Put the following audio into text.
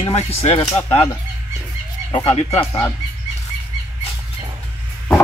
Mas que serve, é tratada. É eucalipto tratado.